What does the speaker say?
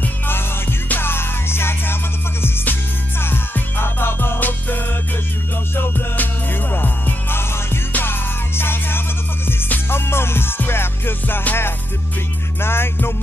You right. Chi-town motherfuckers is too tight. I pop a holster, 'cause you gon' show blood. You right. You right. Chi-town motherfuckers is too I'm only strapped 'cause I have to be. Now I ain't no